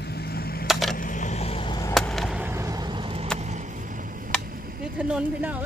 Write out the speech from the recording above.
ติดถนนพี่น้อง